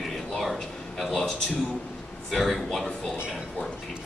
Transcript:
At large, have lost two very wonderful and important people.